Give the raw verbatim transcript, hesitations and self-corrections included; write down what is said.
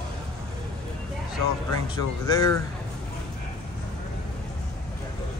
Soft drinks over there.